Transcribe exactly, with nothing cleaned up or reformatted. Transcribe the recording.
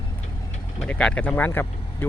บรรยากาศการทำงานครับอยู่